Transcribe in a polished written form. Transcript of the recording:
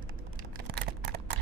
(no speech)